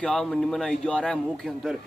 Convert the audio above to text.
क्या मनाई जा रहा है मुंह के अंदर।